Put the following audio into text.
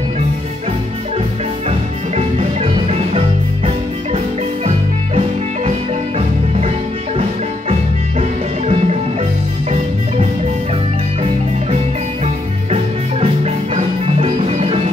(no speech)